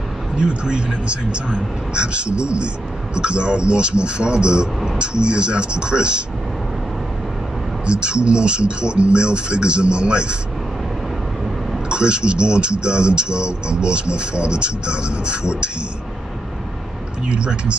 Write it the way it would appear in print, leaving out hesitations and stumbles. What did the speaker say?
You were grieving at the same time. Absolutely. Because I lost my father 2 years after Chris. The two most important male figures in my life. Chris was gone 2012. I lost my father 2014. And you'd reconciled.